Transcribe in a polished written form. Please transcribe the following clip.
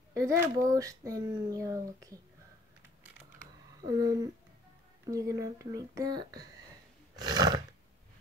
If they're both, then you're lucky. And then you're gonna have to make that.